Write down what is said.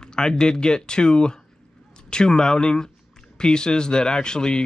I did get two mounting pieces that actually